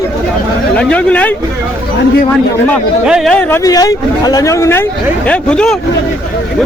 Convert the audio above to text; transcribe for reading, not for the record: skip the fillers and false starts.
లంజోగున్నాయి. అమ్మా, ఏ ఏ రవి, ఏ లంజోగున్నాయి, ఏ కుదు.